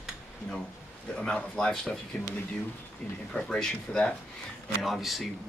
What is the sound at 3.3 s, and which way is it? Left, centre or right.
Speech, centre.